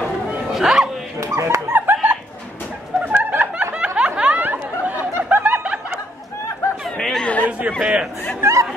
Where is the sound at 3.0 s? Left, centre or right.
Right.